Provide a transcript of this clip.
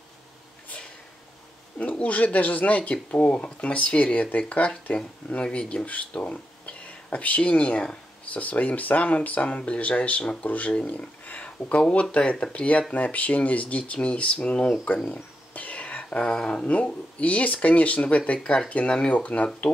Ну, уже даже, знаете, по атмосфере этой карты мы видим, что общение со своим самым-самым ближайшим окружением. У кого-то это приятное общение с детьми, с внуками. Ну, есть, конечно, в этой карте намек на то,